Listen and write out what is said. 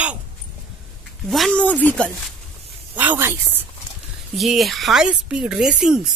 One more vehicle. Wow guys, ये high speed racing.